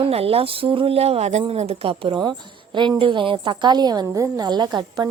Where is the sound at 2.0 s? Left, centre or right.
Right.